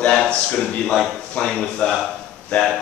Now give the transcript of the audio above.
That's going to be like playing with that.